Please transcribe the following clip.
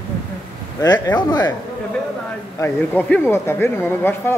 É ou não é? É verdade. Aí ele confirmou, tá vendo, irmão? Não gosto de falar.